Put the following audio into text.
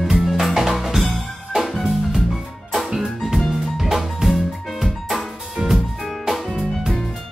(no speech)